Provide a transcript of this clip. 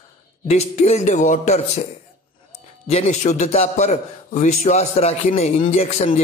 ડિસ્ટિલ્ડ water છે, જેની શુદ્ધતા પર વિશ્વાસ રાખીને ઇન્જેક્શન.